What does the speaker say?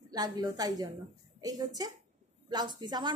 লাগলো, তাই জন্য। এই হচ্ছে ব্লাউজ পিস আমার।